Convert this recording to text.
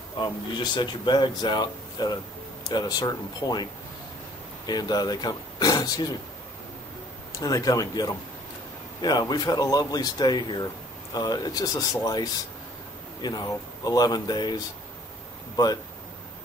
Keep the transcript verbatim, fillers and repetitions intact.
Um, you just set your bags out at a, at a certain point, and uh, they come, excuse me, and they come and get 'em. Yeah, we've had a lovely stay here. Uh, it's just a slice, you know, eleven days, but.